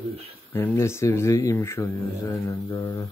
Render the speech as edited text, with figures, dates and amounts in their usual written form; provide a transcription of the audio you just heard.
Hem de sebze yemiş oluyoruz. Aynen doğru.